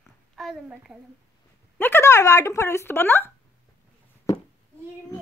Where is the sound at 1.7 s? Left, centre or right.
Left.